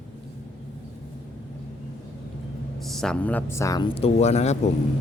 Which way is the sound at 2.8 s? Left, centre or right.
Centre.